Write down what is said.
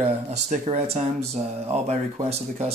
A sticker at times, all by request of the customer.